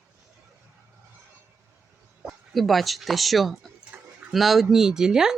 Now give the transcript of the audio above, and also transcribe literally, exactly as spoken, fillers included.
Ви бачите, що на одній ділянці